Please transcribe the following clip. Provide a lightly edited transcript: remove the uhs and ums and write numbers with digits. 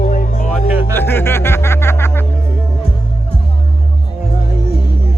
พอเถอะ